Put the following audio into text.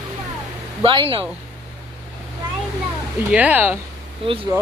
Rhino. Rhino. Yeah. Those.